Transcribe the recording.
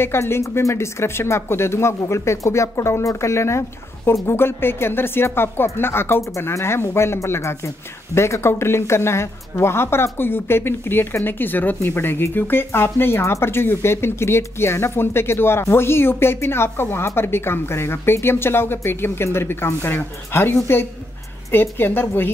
का लिंक भी मैं डिस्क्रिप्शन में आपको दे दूंगा। गूगल पे को भी आपको डाउनलोड कर लेना है और गूगल पे के अंदर सिर्फ आपको अपना अकाउंट बनाना है, मोबाइल नंबर लगा के bank account link करना है। वहाँ पर आपको UPI pin create करने की ज़रूरत नहीं पड़ेगी, क्योंकि आपने यहाँ पर जो UPI pin create किया है ना फ़ोनपे के द्वारा, वही UPI pin आपका वहाँ पर भी काम करेगा। पेटीएम चलाओगे पेटीएम के अंदर भी काम करेगा, हर UPI app के अंदर वही।